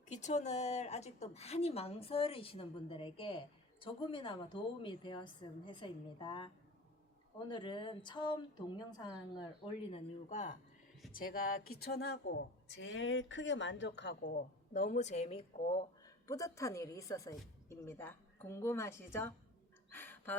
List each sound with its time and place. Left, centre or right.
0.1 s a woman's voice: left
14.2 s speech: left
16.0 s a woman's voice: centre
19.9 s a sound: centre